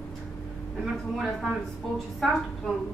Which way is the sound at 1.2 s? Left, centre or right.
Centre.